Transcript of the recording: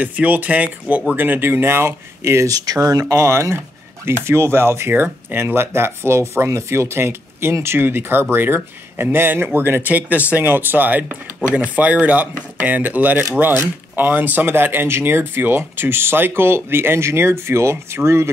The fuel tank, what we're going to do now is turn on the fuel valve here and let that flow from the fuel tank into the carburetor. And then we're going to take this thing outside, we're going to fire it up and let it run on some of that engineered fuel to cycle the engineered fuel through the